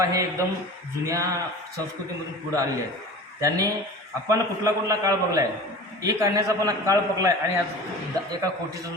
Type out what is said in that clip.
हे एकदम जुन्या संस्कृतीमधून पुढं आलेले आहेत. त्यांनी आपण कुठला कुठला काळ बघला आहे, एक आणण्याचा पण काळ बघला आहे आणि आज एका कोटीचा.